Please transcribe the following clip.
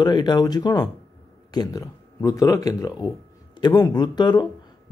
ଏଇଟା ହେଉଛି କ'ଣ? କେନ୍ଦ୍ର, ବୃତ୍ତର କେନ୍ଦ୍ର ଓ। ଏବଂ ବୃତ୍ତର।